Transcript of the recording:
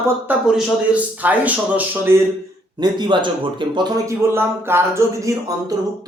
নিরাপত্তা পরিষদের স্থায়ী সদস্যদের নেতিবাচক ভোটকে। প্রথমে কি বললাম? কার্যবিধির অন্তর্ভুক্ত।